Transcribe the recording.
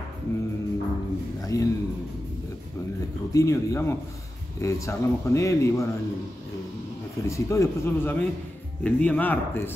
Ahí en el escrutinio, digamos, charlamos con él y bueno, él me felicitó y después yo lo llamé el día martes.